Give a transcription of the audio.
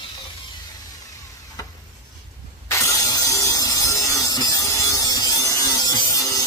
(no speech)